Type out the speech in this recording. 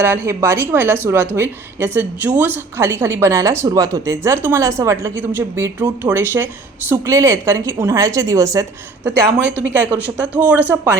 हे बारीक व्हायला सुरुवात होईल, याचं ज्यूस खाली खाली बनायला सुरुवात होते. जर तुम्हाला असं वाटलं की तुमचे बीटरूट थोडेसे सुकलेले आहेत, कारण की उन्हाळ्याचे दिवस आहेत, तर त्यामुळे तुम्ही काय करू शकता, थोडंसं पाणी.